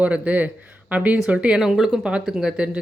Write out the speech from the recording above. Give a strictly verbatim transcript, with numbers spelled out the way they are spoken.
போகிறது அப்படின்னு சொல்லிட்டு, ஏன்னா உங்களுக்கும் பார்த்துக்குங்க தெரிஞ்சு.